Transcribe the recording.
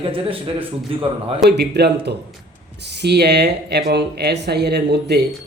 যেটা সেটাকে শুদ্ধিকরণ হয়। ওই বিভ্রান্ত সিএ এবং এসআইআর এর মধ্যে।